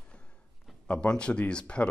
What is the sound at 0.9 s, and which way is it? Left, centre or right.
Speech, centre.